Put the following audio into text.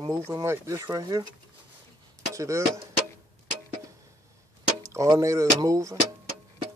Moving like this right here. See that? Alternator is moving.